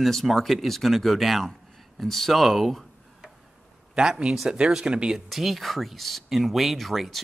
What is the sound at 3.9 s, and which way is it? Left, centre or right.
Speech, centre.